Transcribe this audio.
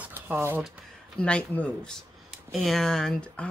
Called Night Moves. And